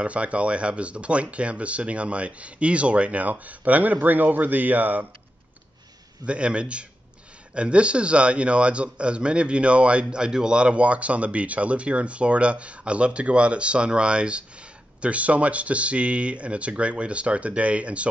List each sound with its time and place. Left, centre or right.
0.0 s speech: right
6.2 s speech: right
10.0 s speech: right